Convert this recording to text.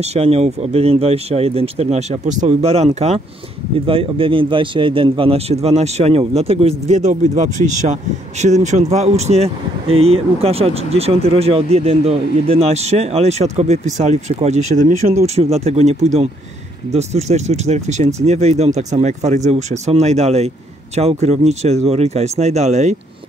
Aniołów, objawienie 21, 14 apostołów Baranka i objawienie 21, 12, 12 aniołów. Dlatego jest dwie doby, dwa przyjścia, 72 ucznie, Łukasza 10 rozdział od 1 do 11, ale świadkowie pisali w przykładzie 70 uczniów, dlatego nie pójdą do 144 tysięcy, nie wejdą, tak samo jak faryzeusze są najdalej. Ciało kierownicze z Orlika jest najdalej.